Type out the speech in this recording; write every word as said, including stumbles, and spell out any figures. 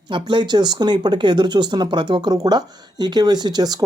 Apply చేసుకుని ఇప్పటికే ఎదురు చూస్తున్న ప్రతి ఒక్కరూ కూడా ఈకేవైసీ చేసుకో.